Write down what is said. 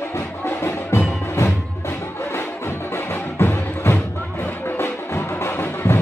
(no speech)